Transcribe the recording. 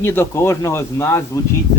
До кожного з нас звучить.